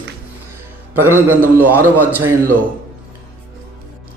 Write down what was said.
ప్రకటన గ్రంథంలో 6వ అధ్యాయంలో.